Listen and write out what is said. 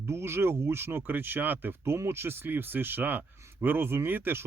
Дуже гучно кричати, в тому числі в США. Ви розумієте, що